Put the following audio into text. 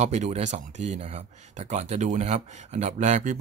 เข้าไปดูได้ 2 ที่นะครับ แต่ก่อนจะดูนะครับ อันดับแรกพี่